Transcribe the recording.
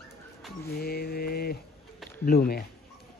ये ब्लू में है।